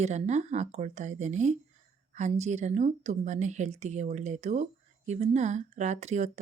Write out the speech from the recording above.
ನೀರನ್ನು ಹಾಕ್ಕೊಳ್ತಾ ಇದ್ದೇನೆ. ಅಂಜೀರನು ತುಂಬಾ ಹೆಲ್ತಿಗೆ ಒಳ್ಳೆಯದು. ಇವನ್ನ ರಾತ್ರಿ ಹೊತ್ತು.